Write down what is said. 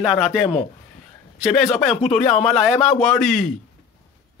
Lára tẹ́ ẹ mọ̀ ṣe bẹ́ẹ̀ sọ pé ń kú torí àwọn mọ́là. Ẹ má worry.